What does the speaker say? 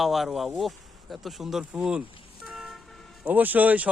আর wow, উফ, এত সুন্দর ফুল। অবশ্যই।